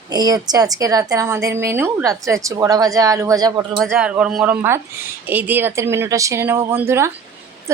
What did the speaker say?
এই হচ্ছে আজকে রাতের আমাদের মেনু। রাত্রে হচ্ছে বড়া ভাজা, আলু ভাজা, পটল ভাজা আর গরম গরম ভাত। এই দিয়ে রাতের মেনুটা সেরে নেবো বন্ধুরা। তো।